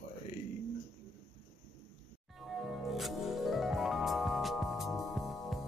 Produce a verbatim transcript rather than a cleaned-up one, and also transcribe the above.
Bye.